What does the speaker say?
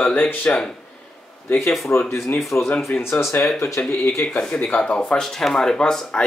Collection. देखिए Disney frozen princess है, तो चलिए एक एक करके दिखाता हूँ। फर्स्ट है हमारे पास।